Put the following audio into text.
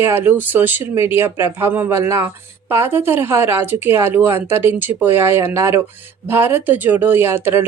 Social media ప్రభావం వలన పాత తరహా రాజకీయాలు అంతరించిపోయాయన్నారు. భారత్ జోడో యాత్రలో.